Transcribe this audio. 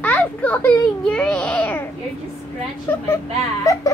I'm combing your hair. You're just scratching my back.